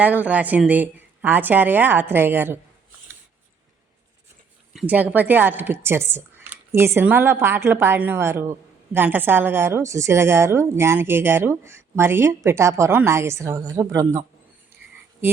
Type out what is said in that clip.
డైలాగులు రాసింది ఆచార్య ఆత్రేయ గారు. Jagapathi art pictures. ఈ సినిమాలో పాటలు పాడినవారు ఘంటసాల గారు, సుశీల గారు, జానకి గారు మరియు పిఠాపురం నాగేశ్వరరావు గారు బృందం. ఈ.